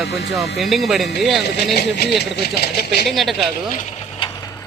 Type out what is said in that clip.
కొంచెం పెండింగ్ పడింది, అందుకని చెప్పి ఇక్కడికి వచ్చాం. అంటే పెండింగ్ అంటే కాదు.